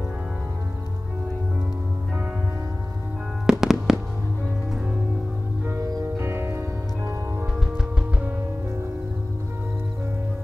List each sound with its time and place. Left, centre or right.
3.4 s music: centre
5.8 s music: right
6.1 s music: right